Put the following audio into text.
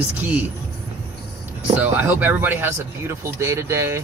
Is key. So I hope everybody has a beautiful day today.